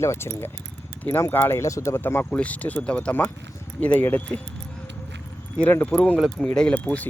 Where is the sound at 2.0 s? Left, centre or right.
Left.